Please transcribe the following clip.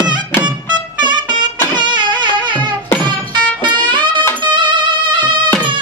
(no speech)